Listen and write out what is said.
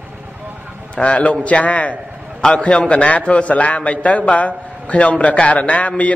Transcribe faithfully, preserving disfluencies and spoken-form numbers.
ថាលោកម្ចាស់ឲ្យខ្ញុំកណាធ្វើសាលាមិនទៅ បើខ្ញុំប្រកាសណាមាន។